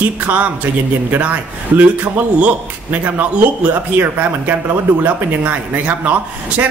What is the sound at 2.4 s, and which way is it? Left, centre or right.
A man's voice, right.